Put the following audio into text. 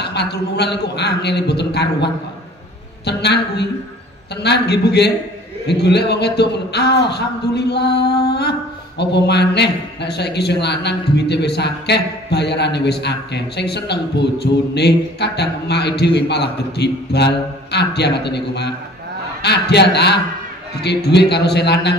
Patrunulan iku angel mboten karuan kok. Tenan kuwi. Tenan nggih Bu nggih. Golek wong wedok alhamdulillah. Apa maneh nek saiki sing lanang duwite wis akeh, bayarane wis akeh. Sing seneng bojone, kadang emake dhewe malah gedibal. Ada ngoten niku, Mak. Ada ta? Dikek dhuwit karo sing lanang.